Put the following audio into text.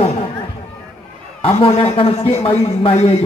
Ambo naik ke masjid mari semaye.